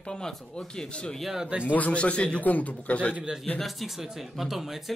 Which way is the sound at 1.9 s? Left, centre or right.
Left.